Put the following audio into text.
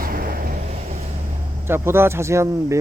자, 보다 자세한